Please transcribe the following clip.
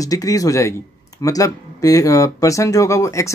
Decrease हो जाएगी, मतलब पर्सन जो होगा वो।